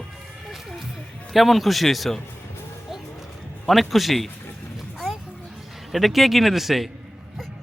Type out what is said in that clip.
কেমন খুশি হয়েছো? অনেক খুশি। এটা কে কিনে দিছে?